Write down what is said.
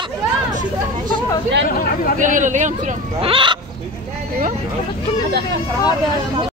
يلا يلا ليان بسرعة. أيوه.